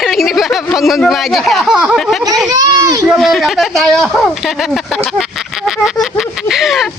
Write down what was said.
Galing ni Papang mag-magic ah. Galing, kapit tayo.